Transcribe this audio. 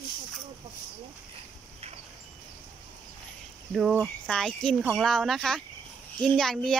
ดูสายกินของเรานะคะ กินอย่างเดียว